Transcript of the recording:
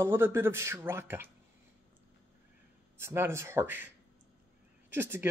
A little bit of Sriracha. It's not as harsh. Just to give